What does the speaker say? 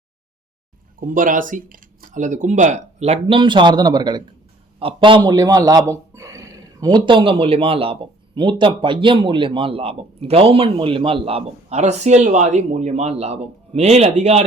கும்பராசி அல்லது கும்ப லக்னம் சார்ந்த நபர்களுக்கு அப்பா மூலியமாக லாபம், மூத்தவங்க மூலியமாக லாபம், மூத்த பையன் மூலியமாக லாபம், கவர்மெண்ட் மூலியமாக லாபம், அரசியல்வாதி மூலியமாக லாபம், மேல் அதிகாரி.